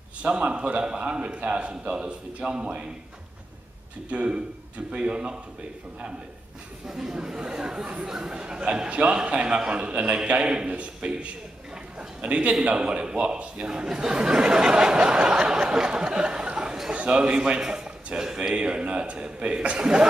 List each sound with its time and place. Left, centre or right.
0.2 s speech: right
4.1 s speech: right
6.9 s a man's voice: centre